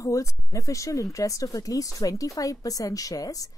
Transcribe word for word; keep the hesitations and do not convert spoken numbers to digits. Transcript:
Holds beneficial interest of at least twenty-five percent shares.